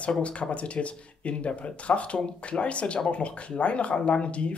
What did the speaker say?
Erzeugungskapazität in der Betrachtung, gleichzeitig aber auch noch kleinere Anlagen, die